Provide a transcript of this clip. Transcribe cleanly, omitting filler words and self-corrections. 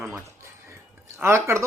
అనమాట. అక్కడతో.